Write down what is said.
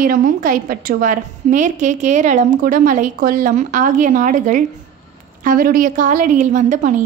கைப்பற்றுவார். மேற்கே கேரளம், குடமலை, கொல்லம் ஆகிய நாடுகள் அவருடைய காலடியில் வந்து பணி.